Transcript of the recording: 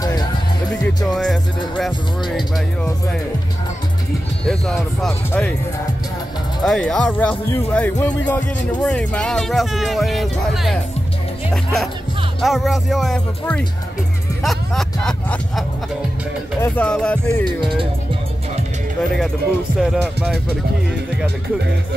Let me get your ass in this wrestling ring, man. You know what I'm saying? It's all the pop. Hey, I wrestle you. Hey, when we gonna get in the ring, man? I wrestle your ass right now. I wrestle your ass for free. That's all I need, man. Man, they got the booth set up, man, for the kids. They got the cookies.